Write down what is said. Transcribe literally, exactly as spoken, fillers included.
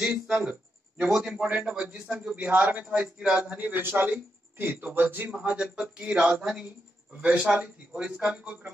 संघ जो बहुत इंपॉर्टेंट है, वज्जी संघ जो बिहार में था, इसकी राजधानी वैशाली थी। तो वज्जी महाजनपद की राजधानी वैशाली थी और इसका भी कोई।